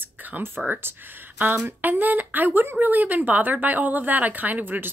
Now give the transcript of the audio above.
Comfort. And then I wouldn't really have been bothered by all of that. I kind of would have just